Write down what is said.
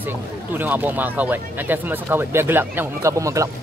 Tu tengok Abang Omar kawat. Nanti aku masuk kawat biar gelap. Tengok muka Abang Omar gelap.